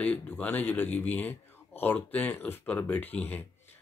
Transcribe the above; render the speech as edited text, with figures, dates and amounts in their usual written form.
दुकानें जो लगी हुई हैं, औरतें उस पर बैठी हैं।